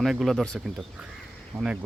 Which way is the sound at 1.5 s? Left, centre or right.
Right.